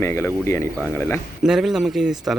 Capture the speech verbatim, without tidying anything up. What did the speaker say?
മേഖല കൂടിയാണ് ഈ ഭാഗങ്ങളെല്ലാം. നിലവിൽ നമുക്ക് ഈ സ്ഥലം.